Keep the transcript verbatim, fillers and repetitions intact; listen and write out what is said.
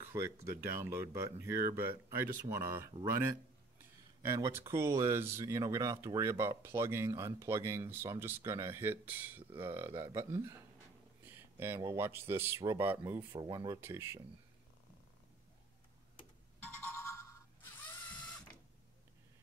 Click the download button here, but I just wanna run it. And what's cool is, you know, we don't have to worry about plugging, unplugging. So I'm just gonna hit uh, that button and we'll watch this robot move for one rotation.